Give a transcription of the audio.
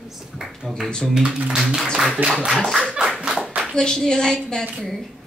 Okay, so Mimi, it's your turn to ask. Which do you like better?